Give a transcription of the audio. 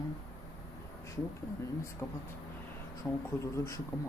Bir şey yok yani. Neyse, kapat. Şu an koridorda bir şey yok ama.